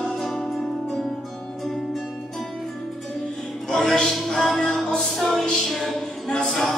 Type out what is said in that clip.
Bojaźń Pana ostoi się na zawsze.